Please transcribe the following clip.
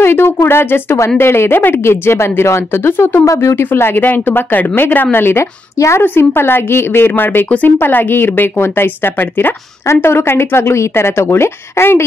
ಇದು ಕೂಡ ಜಸ್ಟ್ ಒಂದೇಳೆ ಇದೆ, ಬಟ್ ಗೆಜ್ಜೆ ಬಂದಿರೋ ಅಂತದ್ದು. ಸೊ ತುಂಬಾ ಬ್ಯೂಟಿಫುಲ್ ಆಗಿದೆ ಅಂಡ್ ತುಂಬಾ ಕಡಿಮೆ ಗ್ರಾಮ್ ನಲ್ಲಿ ಇದೆ. ಯಾರು ಸಿಂಪಲ್ ಆಗಿ ವೇರ್ ಮಾಡಬೇಕು, ಸಿಂಪಲ್ ಆಗಿ ಇರಬೇಕು ಅಂತ ಇಷ್ಟಪಡ್ತೀರಾ ಅಂತವ್ರು ಖಂಡಿತವಾಗ್ಲೂ ಈ ತರ ತಗೊಳ್ಳಿ. ಅಂಡ್